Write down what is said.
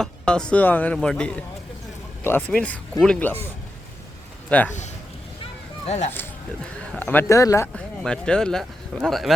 Glass വാങ്ങാനും വേണ്ടി, glass means cooling glass അല്ലേ? മറ്റേതല്ല, മറ്റേതല്ല, വേറെ.